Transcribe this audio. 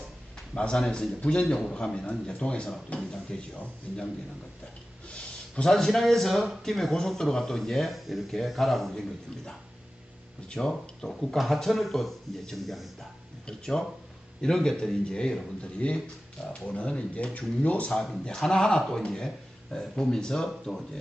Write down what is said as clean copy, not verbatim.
마산에서 이제 부전역으로 가면은 이제 동해선하고 또 연장되죠. 연장되는 것들. 부산 신항에서 김해 고속도로가 또 이제 이렇게 가락으로 연결됩니다. 그렇죠? 또 국가 하천을 또 이제 정비하겠다. 그렇죠? 이런 것들이 이제 여러분들이 보는 이제 중요 사업인데 하나하나 또 이제 보면서 또 이제.